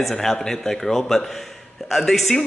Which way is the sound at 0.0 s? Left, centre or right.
Centre.